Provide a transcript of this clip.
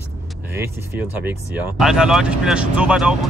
Richtig viel unterwegs hier. Alter Leute, ich bin ja schon so weit auch